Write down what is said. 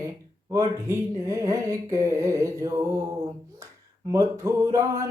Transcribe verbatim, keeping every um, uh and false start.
વઢીને કહેજો. મથુરા.